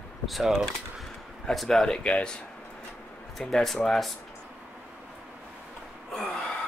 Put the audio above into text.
So that's about it, guys. I think that's the last.